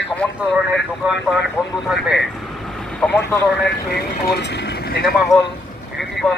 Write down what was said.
সমস্ত ধরনের দোকানপাট বন্ধ থাকবে। সমস্ত ধরনের swimming pool, cinema hall, beauty parlour.